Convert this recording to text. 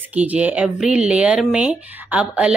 कीजिए। Every layer में आप अलग।